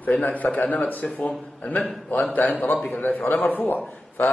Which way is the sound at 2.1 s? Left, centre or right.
Left.